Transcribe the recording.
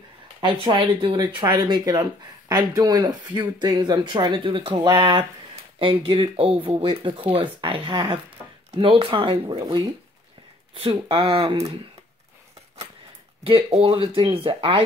I try to do it. I try to make it. I'm doing a few things. I'm trying to do the collab and get it over with because I have no time really to get all of the things that I